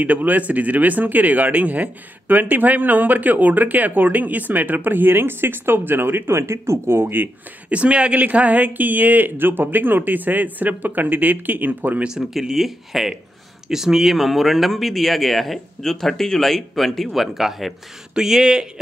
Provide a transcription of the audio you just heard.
EWS reservation के regarding है। 25 नवंबर के ऑर्डर के अकॉर्डिंग इस मैटर पर हियरिंग 6 जनवरी 22 को होगी। इसमें आगे लिखा है कि ये जो पब्लिक नोटिस है सिर्फ कैंडिडेट की इंफॉर्मेशन के लिए है। इसमें ये मेमोरेंडम भी दिया गया है जो 30 जुलाई 21 का है। तो ये